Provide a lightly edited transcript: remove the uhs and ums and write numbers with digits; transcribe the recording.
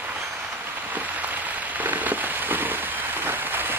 (no speech)